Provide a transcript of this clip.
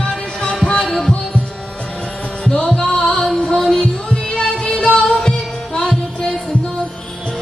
সভার vote, slogan ধ্বনি উড়িয়ে দিল মিথ্যার প্রেস নোট।